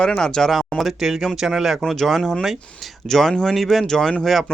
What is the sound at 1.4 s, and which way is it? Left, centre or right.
Speech, centre.